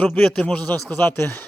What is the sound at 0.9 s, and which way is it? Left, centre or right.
Speech, left.